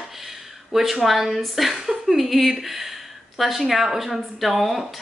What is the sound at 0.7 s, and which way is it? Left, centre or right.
Speech, centre.